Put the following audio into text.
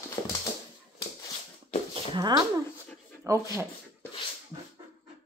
Come. Okay.